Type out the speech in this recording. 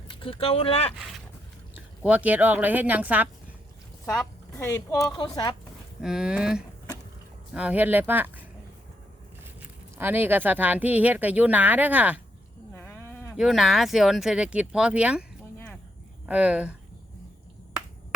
คือเกาละ กลัวเกตออกเลยเฮ็ดหยังซับ ซับให้พ่อเขาซับ เอาเฮ็ดเลยปะอันนี้ก็สถานที่เฮ็ดก็อยู่หนาเด้อค่ะ นะ อยู่หนาเสียนเศรษฐกิจพอเพียง บ่ยาก เออ